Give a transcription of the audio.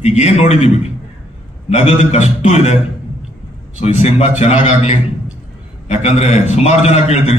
ಈಗ ಏನ್ ನೋಡಿದೀವಿ, ನಗದಕ್ಕಷ್ಟು ಇದೆ. ಸೊ ಈ ಸಿನಿಮಾ ಚೆನ್ನಾಗಾಗ್ಲಿ. ಯಾಕಂದ್ರೆ ಸುಮಾರು ಜನ ಕೇಳ್ತೀರಿ.